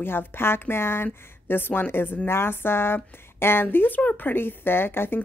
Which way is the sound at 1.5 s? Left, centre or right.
Left.